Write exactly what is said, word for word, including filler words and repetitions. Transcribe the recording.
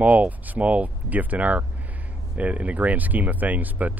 Small, small gift in our, in the grand scheme of things, but.